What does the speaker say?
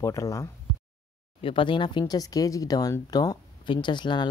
போட்டுடலாம். இப்போ பார்த்தீங்கன்னா ஃபின்ச்சஸ் கேஜி கிட்ட வந்துட்டோம். ஃபின்ச்சஸ்லாம் நல்லா.